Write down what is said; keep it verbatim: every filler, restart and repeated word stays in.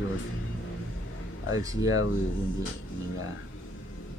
Diyos ay si Yahweh, hindi nila.